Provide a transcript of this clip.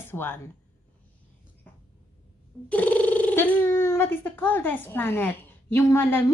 One. Then, what is the coldest planet? Yung malamig.